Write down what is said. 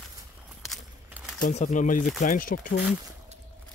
Sonst hatten wir immer diese kleinen Strukturen.